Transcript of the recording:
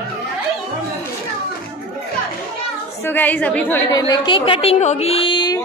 So guys अभी थोड़ी देर में केक कटिंग होगी।